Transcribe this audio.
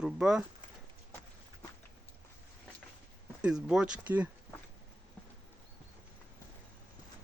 Труба із бочки.